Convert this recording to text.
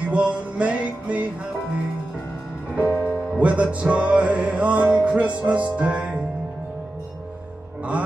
Won't make me happy with a toy on Christmas Day.